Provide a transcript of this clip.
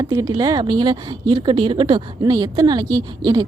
பார்த்துக்கிட்டில அப்படிங்கிற, இருக்கட்டும் இருக்கட்டும், இன்னும் எத்தனை நாளைக்கு என்னை